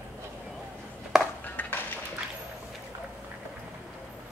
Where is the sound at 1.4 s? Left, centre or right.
Left.